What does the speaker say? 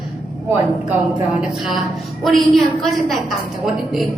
หวนกองร้อนนะคะ วันนี้เนี่ยก็จะแตกต่างจากวันอื่นๆ